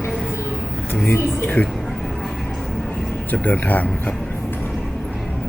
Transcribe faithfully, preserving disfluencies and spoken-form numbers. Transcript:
ตรงนี้คือ จะเดินทางนะครับ